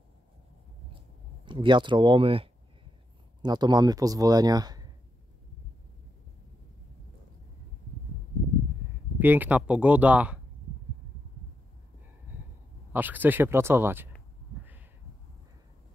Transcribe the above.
Wiatrołomy. Na to mamy pozwolenia. Piękna pogoda. Aż chce się pracować.